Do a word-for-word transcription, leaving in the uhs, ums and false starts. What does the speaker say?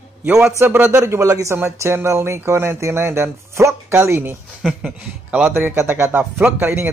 Yo, what's up brother, jumpa lagi sama channel Nico sembilan sembilan dan vlog kali ini. Kalau tadi kata-kata vlog kali ini.